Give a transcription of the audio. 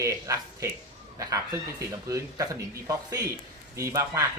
ลัสเทคนะครับซึ่งเป็นสีรองพื้นกันสนิมอีพ็อกซี่ดีมากๆ